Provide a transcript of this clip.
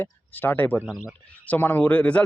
Start అయిపోతుంది అనమాట. So మనం రిజల్ట్.